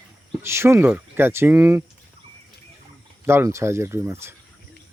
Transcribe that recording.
সুন্দর ক্যাচিং, দারুণ সাইজের রুই মাছ।